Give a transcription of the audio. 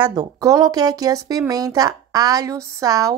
Coloquei aqui as pimentas, alho, sal.